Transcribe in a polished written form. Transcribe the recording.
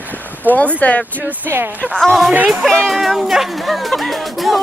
One step, two step. Only fan.